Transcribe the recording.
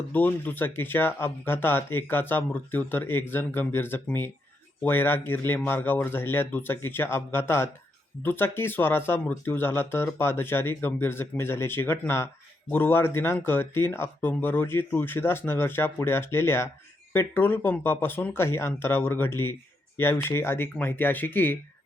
दोन दुचाकीच्या अपघातात एकाचा मृत्यू तर एक जण गंभीर जखमी. वैराग इर्ले मार्गावर झालेल्या दुचाकीच्या अपघातात दुचाकी स्वाराचा मृत्यू झाला तर पादचारी गंभीर जखमी झाल्याची घटना गुरुवार दिनांक 3 ऑक्टोबर रोजी तुळशीदास नगरच्या पुढे असलेल्या पेट्रोल पंपापासून काही अंतरावर घडली. याविषयी अधिक माहिती अशी की.